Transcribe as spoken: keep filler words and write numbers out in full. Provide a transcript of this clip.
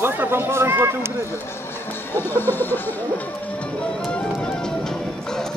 Zostaw wam poręcz, bo cię ugryzie.